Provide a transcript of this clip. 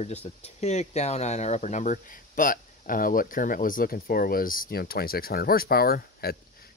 Just a tick down on our upper number, but what Kermit was looking for was, you know, 2,600 horsepower at